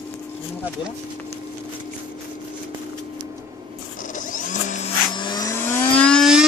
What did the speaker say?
Ini kabeh lah.